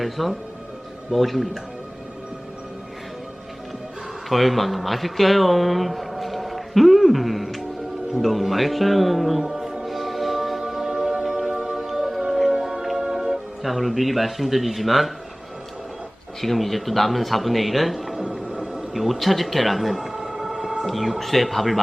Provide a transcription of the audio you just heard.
해서 먹어줍니다. 얼마나 맛있게요. 너무 맛있어요. 자, 그리고 미리 말씀드리지만 지금 이제 또 남은 4분의 1은 이 오차즈케라는 이 육수에 밥을